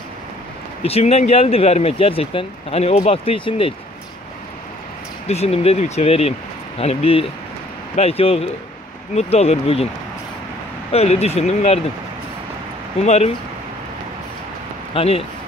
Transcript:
İçimden geldi vermek gerçekten. Hani o baktığı için değil. Düşündüm, dedim ki vereyim. Hani bir belki o mutlu olur bugün. Öyle düşündüm, verdim. Umarım hani.